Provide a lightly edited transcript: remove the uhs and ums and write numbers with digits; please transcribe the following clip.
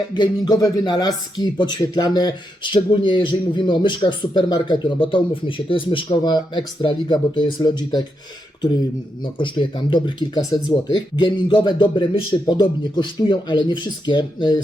Gamingowe wynalazki podświetlane, szczególnie jeżeli mówimy o myszkach z supermarketu, no bo to umówmy się, to jest myszkowa ekstraliga, bo to jest Logitech, który no, kosztuje tam dobrych kilkaset złotych. Gamingowe dobre myszy podobnie kosztują, ale nie wszystkie.